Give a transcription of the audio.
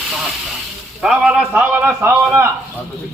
सहा वाला, सहा वाला, सहा वाला.